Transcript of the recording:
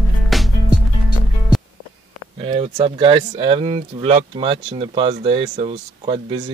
Hey, what's up guys? I haven't vlogged much in the past days. I was quite busy.